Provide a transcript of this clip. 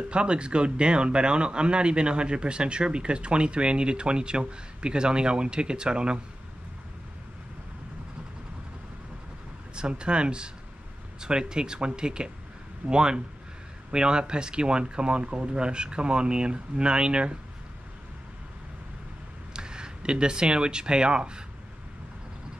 Publix go down, but I don't know. I'm not even 100% sure because 23, I needed 22 because I only got one ticket, so I don't know. Sometimes it's what it takes, one ticket. One. We don't have pesky one. Come on, Gold Rush. Come on, man. Niner. Did the sandwich pay off?